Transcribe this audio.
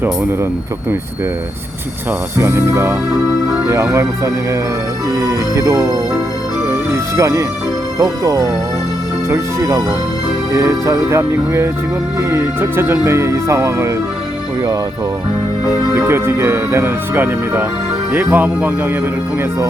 자, 오늘은 격동의 시대 17차 시간입니다. 예, 안광일 목사님의 이 기도 이 시간이 더욱더 절실하고, 예, 자유 대한민국의 지금 이 절체절명의 이 상황을 우리가 더 느껴지게 되는 시간입니다. 이 광화문 광장 예배를 통해서.